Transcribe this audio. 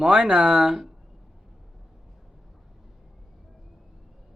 ময়না।